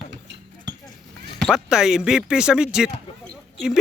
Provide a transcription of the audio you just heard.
Patay, MVP sa midget.